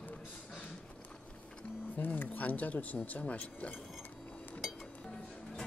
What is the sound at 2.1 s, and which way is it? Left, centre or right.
Speech, left.